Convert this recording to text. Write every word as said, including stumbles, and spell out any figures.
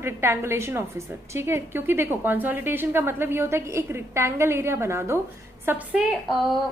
रेक्टेंगुलेशन officer, ठीक है, क्योंकि देखो कंसोलिडेशन का मतलब ये होता है कि एक रेक्टेंगल एरिया बना दो। सबसे आ,